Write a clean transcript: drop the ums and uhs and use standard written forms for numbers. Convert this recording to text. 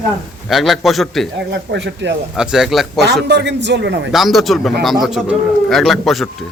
1,65,000। 1,65,000। আচ্ছা, 1,65,000। দাম দর কিন্তু চলবে না ভাই। দাম দর চলবে না, দাম দর চলবে না। 1,65,000।